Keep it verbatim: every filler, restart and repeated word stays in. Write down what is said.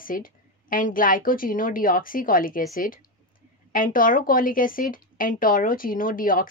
Acid and glycochenodeoxycholic acid, and taurocholic acid and taurochenodeoxycholic.